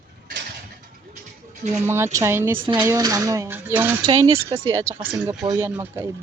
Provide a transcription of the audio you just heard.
Yung mga Chinese ngayon, ano eh. Yung Chinese kasi at saka Singaporean magkaiba.